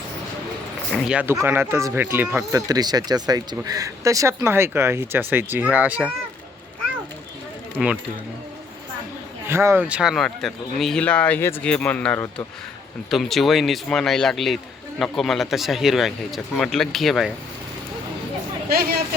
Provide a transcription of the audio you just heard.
या दुकानातच भेटली फक्त त्रिशाच्या साईजची. तशात नाही का हिच्या साईजची? ह्या अशा मोठी ह्या छान वाटतात. मी हिला हेच घे म्हणणार होतो, पण तुमची वहिनीच म्हणायला लागली, नको मला तशा हिरव्या घ्यायच्यात. म्हटलं घे बाया.